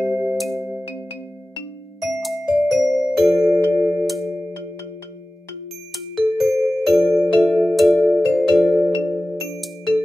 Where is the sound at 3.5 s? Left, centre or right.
Left.